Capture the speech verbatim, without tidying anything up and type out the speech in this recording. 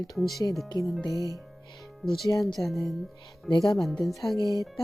동시에 느끼는데 무지한 자는 내가 만든 상에